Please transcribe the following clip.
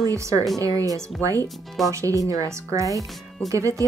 Leave certain areas white while shading the rest gray will give it the